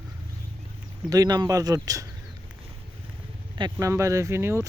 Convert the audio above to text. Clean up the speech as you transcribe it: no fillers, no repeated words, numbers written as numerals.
2 number road, 1 number রেভিনিউর।